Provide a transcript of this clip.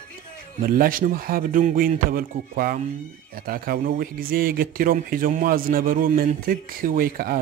ምላሽ ንምሃብ ድንጉይ እንተበልኩ እኳ፣ እታ ካብ ነዊሕ ግዜ ገቲሮም ሒዞምዋ ዝነበሩ መንትግ ወይ ከዓ።